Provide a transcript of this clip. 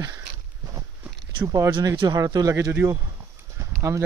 কিছু পাওয়ার জন্য কিছু হারাতেও লাগে, যদিও আমি।